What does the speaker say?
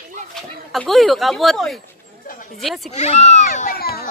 Agoy, kabot. Si Claude.